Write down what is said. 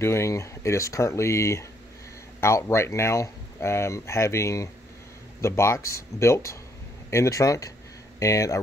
Doing it is currently out right now, having the box built in the trunk, and I